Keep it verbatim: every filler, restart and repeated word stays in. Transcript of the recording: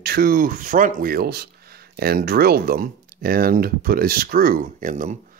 Two front wheels and drilled them and put a screw in them.